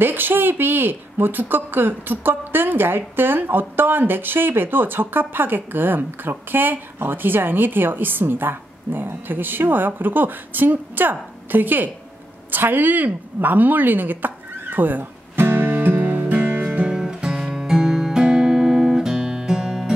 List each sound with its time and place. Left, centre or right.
0.0 s a woman's voice: right
15.4 s music: right
16.8 s guitar: centre